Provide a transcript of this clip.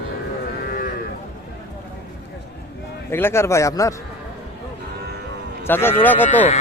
এগুলা কার ভাই আপনার? চাচা জোড়া কত?